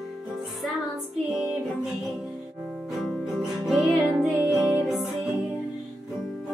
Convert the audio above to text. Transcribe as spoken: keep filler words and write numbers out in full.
Tillsammans blir vi mer, mer än det vi ser.